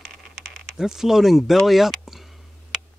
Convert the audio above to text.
They're floating belly up.